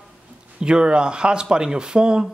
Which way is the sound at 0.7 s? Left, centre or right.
Centre.